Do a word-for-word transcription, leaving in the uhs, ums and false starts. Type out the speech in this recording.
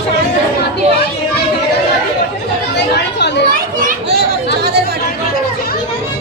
গাড়ি চলে।